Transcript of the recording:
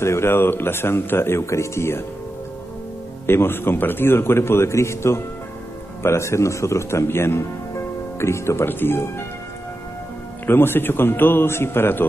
Celebrado la Santa Eucaristía. Hemos compartido el cuerpo de Cristo para ser nosotros también Cristo partido. Lo hemos hecho con todos y para todos.